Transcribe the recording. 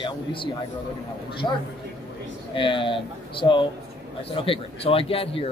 Yeah, we'll be see Hygro, they're going to have a chart. And so I said, okay, great. So I get here.